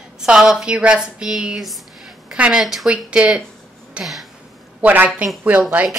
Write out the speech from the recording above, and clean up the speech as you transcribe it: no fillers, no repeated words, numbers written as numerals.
Saw a few recipes, kind of tweaked it to what I think we'll like.